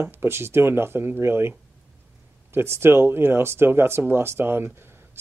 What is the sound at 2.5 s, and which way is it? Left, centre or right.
Speech, right.